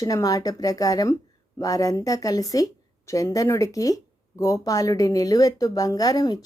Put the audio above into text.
మాట ప్రకారం వారంతా కలిసి చందనుడికి గోపాలుడి నిలువెత్తు బంగారం.